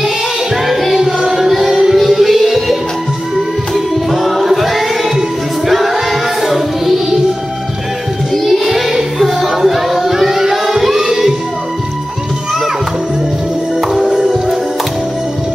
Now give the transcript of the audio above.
Les mots de minuit, jusqu'à l'insomnie, les fantômes de l'ennui.